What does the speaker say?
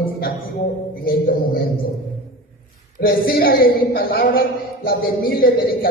Significativo en este momento. Reciban en mis palabras las de miles de nicaragüenses.